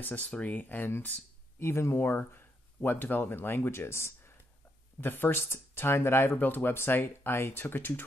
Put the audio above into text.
CSS3 and even more web development languages. The first time that I ever built a website, I took a